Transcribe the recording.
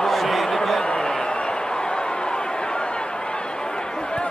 Right hand again.